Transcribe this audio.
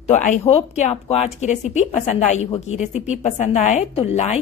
तो I hope कि आपको आज की रेसिपी पसंद आई होगी। रेसिपी पसंद आए तो लाइक।